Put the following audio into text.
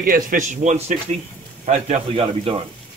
Big ass fish is 160. That's definitely got to be done.